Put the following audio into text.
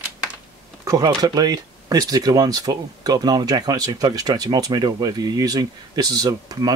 Crocodile clip lead. This particular one's got a banana jack on it, so you can plug it straight into your multimeter or whatever you're using. This is a